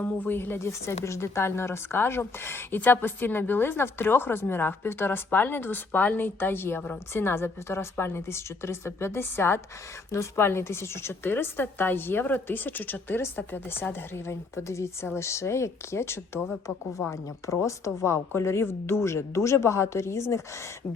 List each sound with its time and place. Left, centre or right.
0.0 s speech: left
0.7 s a woman's voice: left
17.1 s a woman's voice: left